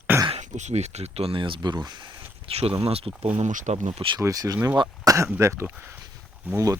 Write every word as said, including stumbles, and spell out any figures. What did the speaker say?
По своїх три тони я зберу. Що там, у нас тут повномасштабно почали всі жнива, дехто молот.